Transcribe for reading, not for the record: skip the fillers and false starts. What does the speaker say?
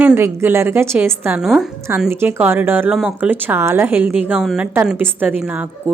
నేను రెగ్యులర్గా చేస్తాను. అందుకే కారిడార్లో మొక్కలు చాలా హెల్తీగా ఉన్నట్టు అనిపిస్తుంది నాకు.